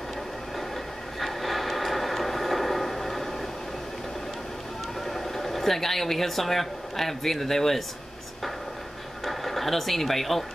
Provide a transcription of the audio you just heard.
Is that guy over here somewhere? I have a feeling that there is. I don't see anybody. Oh,